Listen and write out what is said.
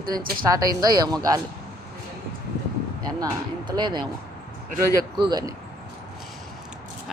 నుంచి స్టార్ట్ అయిందో ఏమో గాలి. ఎన్న ఇంత లేదేమో ఈరోజు ఎక్కువగానే.